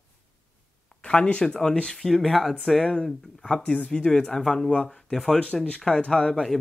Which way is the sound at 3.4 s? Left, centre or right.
Left.